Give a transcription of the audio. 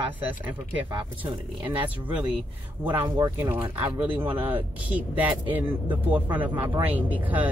Process and prepare for opportunity. And that's really what I'm working on. I really want to keep that in the forefront of my brain because